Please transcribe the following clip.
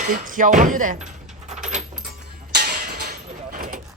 ติดเขียวเขาอยู่แต่